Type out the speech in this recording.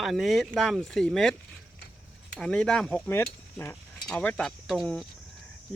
อันนี้ด้าม 4 เมตร อันนี้ด้าม 6 เมตรนะเอาไว้ตัดตรง